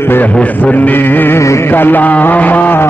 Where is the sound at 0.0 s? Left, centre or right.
Left.